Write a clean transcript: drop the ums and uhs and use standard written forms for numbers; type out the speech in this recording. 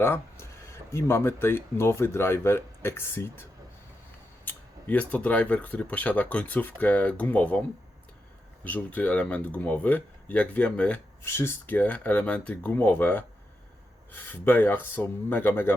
I mamy tutaj nowy driver Exceed. Jest to driver, który posiada końcówkę gumową, żółty element gumowy. Jak wiemy, wszystkie elementy gumowe w bejach są mega, mega,